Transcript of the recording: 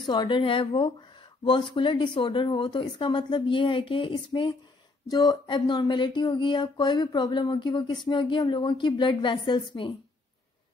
Disorder है वो vascular disorder हो तो इसका मतलब ये है कि इसमें जो एबनॉर्मेलिटी होगी या कोई भी प्रॉब्लम होगी वो किस में होगी, हम लोगों की ब्लड वेसल्स में।